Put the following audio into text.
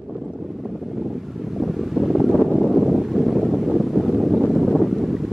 (no speech)